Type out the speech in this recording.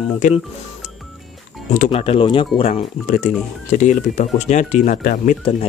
Mungkin untuk nada low-nya kurang emprit ini. Jadi lebih bagusnya di nada mid dan high.